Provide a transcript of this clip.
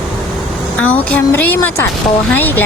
เอาแคมรี่มาจัดโปรให้อีกแล้ว